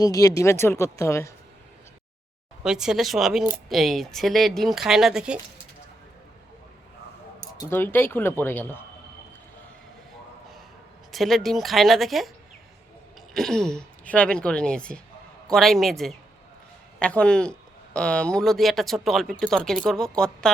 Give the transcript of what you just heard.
গিয়ে ডিমের ঝোল করতে হবে। ওই ছেলে সোয়াবিন, এই ছেলে ডিম খায় না দেখে দড়িটাই খুলে পড়ে গেল। ছেলে ডিম খায় না দেখে সয়াবিন করে নিয়েছি কড়াই মেজে। এখন মূলো দিয়ে একটা ছোট্ট অল্প একটু তরকারি করব। কর্তা।